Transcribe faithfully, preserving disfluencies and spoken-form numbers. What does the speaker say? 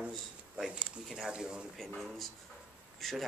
Like, you can have your own opinions. You should.